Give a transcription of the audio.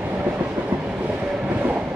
(no speech)